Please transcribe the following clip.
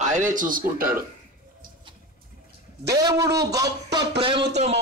ఆయనే చూసుకుంటాడు. దేవుడు గొప్ప ప్రేమతో.